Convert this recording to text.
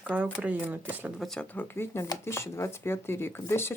Чекає Україну після 20 квітня 2025 рік. 10.